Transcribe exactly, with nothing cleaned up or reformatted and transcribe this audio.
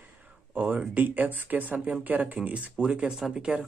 और D x के स्थान पे हम क्या रखेंगे, इस पूरे के स्थान पे क्या।